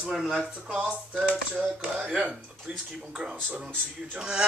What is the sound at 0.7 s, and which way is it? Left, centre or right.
Speech, right.